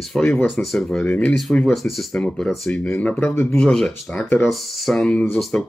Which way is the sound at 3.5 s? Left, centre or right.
Centre.